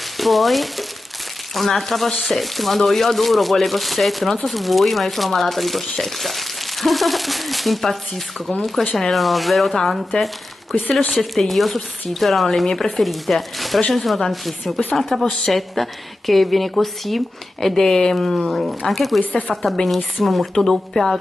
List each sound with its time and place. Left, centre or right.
0.2 s speech: centre
10.7 s speech: left
11.1 s speech: centre
20.6 s speech: centre